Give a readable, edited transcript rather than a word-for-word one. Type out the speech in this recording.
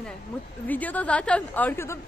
Videoda zaten arkadan.